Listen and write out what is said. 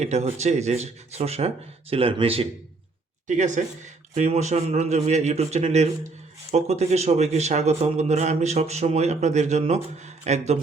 এটা হচ্ছে এই যে শসা সিলার মেশিন, ঠিক আছে। ফ্রি মোশন রঞ্জু মিয়া ইউটিউব চ্যানেলের পক্ষ থেকে সবাইকে স্বাগতম। বন্ধুরা, আমি সব সময় আপনাদের জন্য একদম